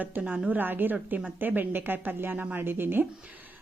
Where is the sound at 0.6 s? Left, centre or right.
Right.